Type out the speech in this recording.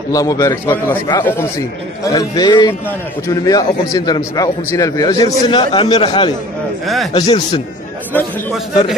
اللهم بارك، تبارك الله. 57 2850 درهم، 57000 ريال. اجي في السنة عمي رحالي، اجي في السن.